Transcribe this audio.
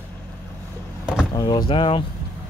It goes down.